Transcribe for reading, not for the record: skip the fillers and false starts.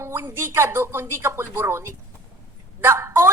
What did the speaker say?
Hindi ka pulboronic. The